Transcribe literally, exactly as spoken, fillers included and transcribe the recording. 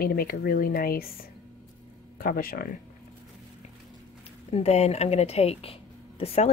Me to make a really nice cabochon. And then I'm going to take the